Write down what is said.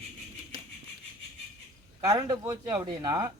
Current போச்சு அப்படின்னா.